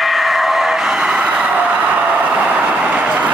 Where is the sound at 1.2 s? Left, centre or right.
Right.